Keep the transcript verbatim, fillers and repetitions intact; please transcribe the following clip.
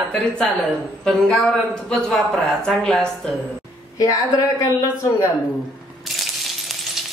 तरी चालेल, पण गावरान तुपच वापरा, चांगलं असतं. हे अद्रक आणि लसूण घालू.